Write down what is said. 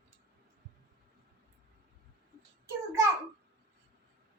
Tugan.